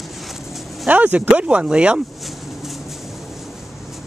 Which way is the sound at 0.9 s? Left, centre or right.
Right.